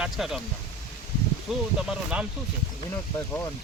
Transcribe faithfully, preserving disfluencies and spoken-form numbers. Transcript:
કાચકા ગામના. શું તમારું નામ શું છે? વિનોદભાઈ ભવન.